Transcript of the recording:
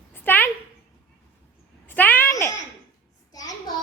Stand, stand. Stand.